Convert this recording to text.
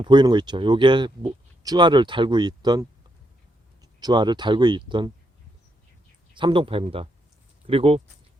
보이는 거 있죠. 요게 주아를 달고 있던 삼동파입니다. 그리고